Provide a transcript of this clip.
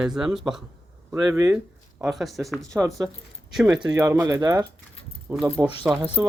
İzləyicilərimiz, baxın. Bura evin arxa hissəsidir ki, hardasa 2 metr yarıma qədər burada boş sahəsi var.